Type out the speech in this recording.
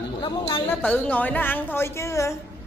Nó muốn ăn nó tự ngồi nó ăn thôi chứ.